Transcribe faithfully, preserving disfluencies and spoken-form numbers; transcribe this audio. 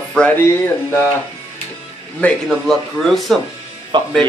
Freddy and uh, making them look gruesome. Fuck. Maybe.